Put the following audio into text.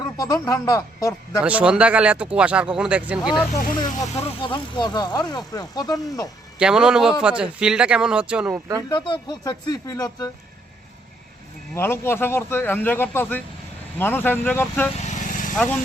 প্রথম ঠান্ডা। মানে সন্ধ্যাকালে এত কুয়াশা আর কখনো দেখেছেন কিনা? আর কখনো, এই বছরের প্রথম কুয়াশা, আরে বাপরে, প্রচন্ড। কেমন অনুভব হচ্ছে? ফিলটা কেমন হচ্ছে অনুভবটা? ফিলটা তো খুব সেক্সি ফিল হচ্ছে। ভালো কুয়াশা পড়ছে, এনজয় করতেছি, মানুষ এনজয় করছে, আগুন।